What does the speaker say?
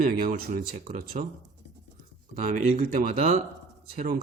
영향을 주는 책, 그렇죠? 그 다음에 읽을 때마다 새로운